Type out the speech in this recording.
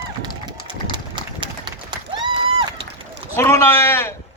코로나에